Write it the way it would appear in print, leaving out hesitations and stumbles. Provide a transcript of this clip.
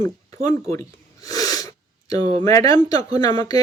Phone করি। তো madam তখন আমাকে।